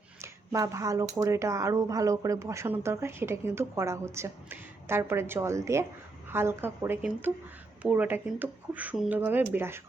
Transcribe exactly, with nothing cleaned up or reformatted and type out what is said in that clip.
বা ভালো করে এটা আরও ভালো করে বসানোর দরকার, সেটা কিন্তু করা হচ্ছে। তারপরে জল দিয়ে হালকা করে কিন্তু পুরোটা কিন্তু খুব সুন্দরভাবে ব্রাশ।